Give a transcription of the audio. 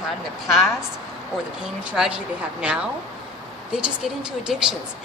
Had in their past or the pain and tragedy they have now, they just get into addictions.